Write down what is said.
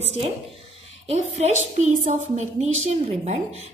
Question. A fresh piece of magnesium ribbon.